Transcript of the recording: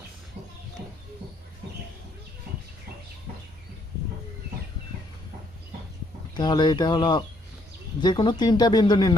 তাহলে এটা হলো যে কোনো তিনটা বিন্দু নির্ণয়।